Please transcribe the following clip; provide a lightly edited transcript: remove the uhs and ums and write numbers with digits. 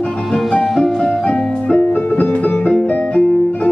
(no speech)